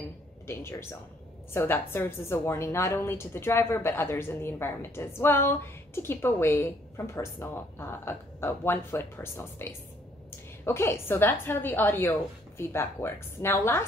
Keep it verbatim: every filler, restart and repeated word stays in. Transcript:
The danger zone. So that serves as a warning not only to the driver, but others in the environment as well to keep away from personal, uh, a, a one foot personal space. Okay, so that's how the audio feedback works. Now, last